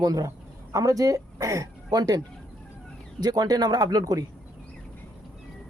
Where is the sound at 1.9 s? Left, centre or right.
Right.